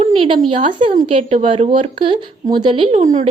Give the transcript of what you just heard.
உன்னிடம் யாசகம் கேட்டு வருவோர்க்கு முதலில் உன்னுடைய